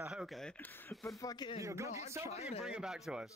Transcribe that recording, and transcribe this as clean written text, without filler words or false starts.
Okay. But fucking... Yo, go get somebody and bring him back to us.